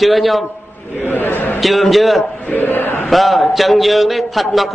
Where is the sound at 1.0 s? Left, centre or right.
Left.